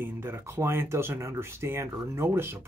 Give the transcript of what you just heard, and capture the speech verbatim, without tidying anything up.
That a client doesn't understand or notice a